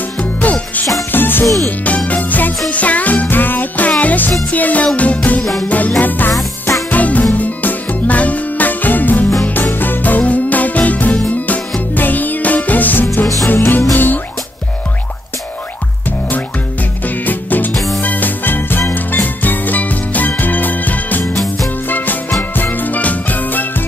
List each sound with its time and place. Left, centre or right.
0.2 s music: left
1.9 s music: left
5.4 s music: centre
5.7 s music: left
17.0 s music: left
17.7 s music: centre
18.0 s music: left